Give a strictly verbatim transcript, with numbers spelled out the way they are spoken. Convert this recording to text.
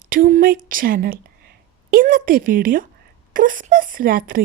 To my channel. ഇന്നത്തെ video Christmas രാത്രി.